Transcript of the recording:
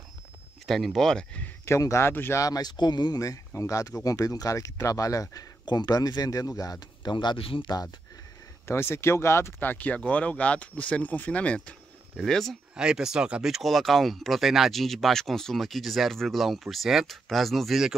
Que tá indo embora, que é um gado já mais comum, né? É um gado que eu comprei de um cara que trabalha comprando e vendendo gado. Então é um gado juntado. Então esse aqui é o gado que tá aqui agora, é o gado do semi-confinamento. Beleza? Aí, pessoal, acabei de colocar um proteinadinho de baixo consumo aqui de 0,1% para as novilhas que eu